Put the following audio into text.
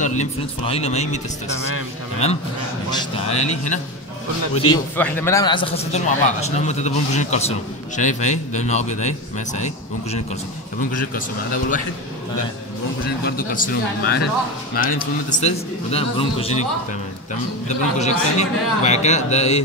Lymph node في ال hilum اهي metastasis. تمام. تمام، ماشي، تعالي هنا. ودي؟ في واحدة ما أنا عايز اخلص دول مع بعض عشان هم ده bronchogenic carcinoma. شايف اهي، ده لونها أبيض اهي، mass اهي، bronchogenic carcinoma. ده bronchogenic carcinoma، ده أول واحد، ده bronchogenic برضه carcinoma معاه lymph node metastasis، وده bronchogenic. تمام، ده bronchogenic ثاني، وبعد كده ده إيه؟